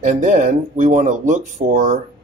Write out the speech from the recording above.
And then we want to look for